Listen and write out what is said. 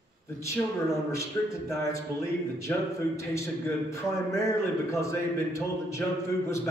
The children on restricted diets believed that junk food tasted good primarily because they had been told that junk food was